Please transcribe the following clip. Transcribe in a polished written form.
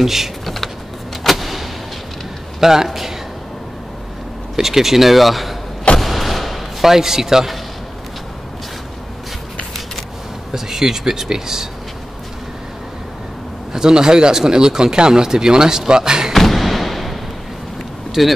Back, which gives you now a 5-seater with a huge boot space. I don't know how that's going to look on camera, to be honest, but doing it.